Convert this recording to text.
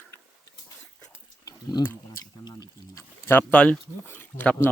Sarap, tol. Sarap, no?